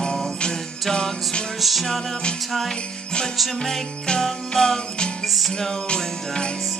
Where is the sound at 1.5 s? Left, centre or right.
Centre.